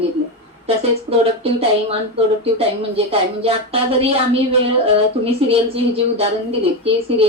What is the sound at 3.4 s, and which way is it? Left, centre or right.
Speech, centre.